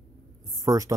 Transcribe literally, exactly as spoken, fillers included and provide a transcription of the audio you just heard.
First on